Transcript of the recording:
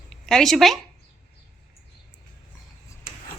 કાવીશુભાઈ.